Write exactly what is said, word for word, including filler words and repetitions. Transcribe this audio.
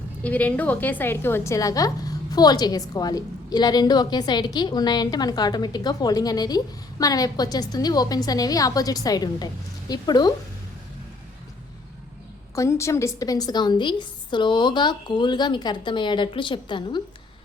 ఇవి రెండు ఒకే సైడ్కి వచ్చేలాగా ఫోల్డ్ చేసేసుకోవాలి. ఇలా రెండు ఒకే సైడ్కి ఉన్నాయంటే మనకు ఆటోమేటిక్గా ఫోల్డింగ్ అనేది మన వైపుకి వచ్చేస్తుంది. ఓపెన్స్ అనేవి ఆపోజిట్ సైడ్ ఉంటాయి. ఇప్పుడు కొంచెం డిస్టర్బెన్స్గా ఉంది, స్లోగా కూల్గా మీకు అర్థమయ్యేటట్లు చెప్తాను.